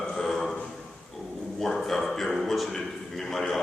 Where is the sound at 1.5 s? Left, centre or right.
Centre.